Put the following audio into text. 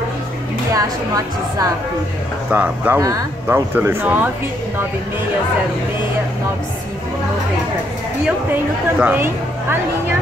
Me acha no WhatsApp. Tá, dá o telefone. 996069590. E eu tenho também a linha.